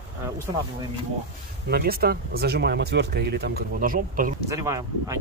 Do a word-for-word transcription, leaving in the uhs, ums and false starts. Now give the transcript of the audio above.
Устанавливаем его на место, зажимаем отверткой или там как бы ножом, заливаем.